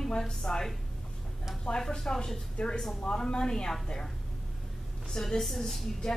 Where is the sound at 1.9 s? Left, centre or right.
Centre.